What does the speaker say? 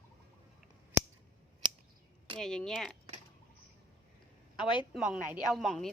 เนี่ยอย่างเงี้ย เอาไว้หม่องไหนดีเอาหม่องนี้